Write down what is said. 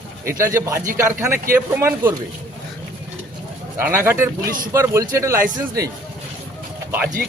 এটা যে বাজি কারখানা কে প্রমাণ করবে? রানাঘাটের পুলিশ সুপার বলছে এটা লাইসেন্স নেই। বাজি।